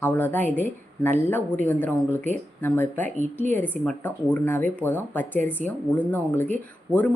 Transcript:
அவ்வளோதான், இது நல்லா ஊறி வந்துடும் உங்களுக்கு. நம்ம இப்போ இட்லி அரிசி மட்டும் ஊறினாவே போதும். பச்சை அரிசியும் உளுந்தும் உங்களுக்கு ஒரு